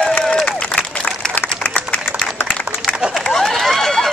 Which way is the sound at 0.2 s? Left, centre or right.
Centre.